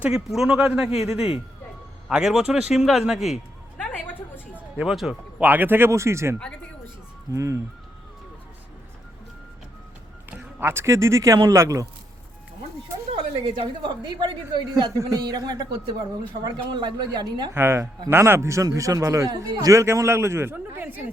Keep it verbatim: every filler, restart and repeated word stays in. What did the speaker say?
আচ্ছা, কি পুরনো গাছ নাকি দিদি? আগের বছরের শিম গাছ নাকি? না না, এবছর বসিয়েছি। এবছর? ও, আগে থেকে বসিয়েছেন? আগে থেকে বসিয়েছি। হুম। আজকে দিদি কেমন লাগলো? আমার ভীষণ ভালো লেগেছে। আমি তো ভাবতেই পারিনি তৈরি যাচ্ছে, মানে এরকম একটা করতে পারবো। সবার কেমন লাগলো জানি না। হ্যাঁ, না না, ভীষণ ভীষণ ভালো হয়েছে। জুয়েল, কেমন লাগলো জুয়েল? প্রচন্ড টেনশন।